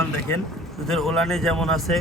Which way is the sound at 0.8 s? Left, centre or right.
Centre.